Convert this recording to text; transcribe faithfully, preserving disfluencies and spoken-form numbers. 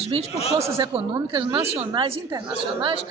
Por forças econômicas nacionais e internacionais.